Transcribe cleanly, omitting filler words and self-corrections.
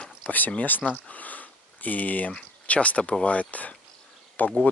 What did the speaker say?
Повсеместно. И часто бывает погода.